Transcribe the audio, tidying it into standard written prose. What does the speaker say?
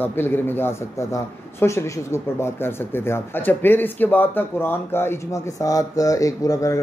Pilgrimage आ सकता था, social issues के ऊपर बात कर सकते थे आप। अच्छा, फिर इसके बाद था कुरान का इजमा के साथ एक पूरा पैराग्राफ।